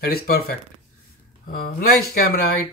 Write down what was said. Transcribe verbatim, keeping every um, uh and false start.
That is perfect. Uh, nice camera. It